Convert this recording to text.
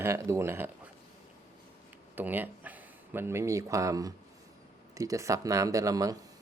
ฮะดูนะฮะ ตรงเนี้ย มันไม่มีความ ที่จะซับน้ำได้ละมั้ง